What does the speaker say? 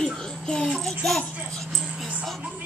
Yeah.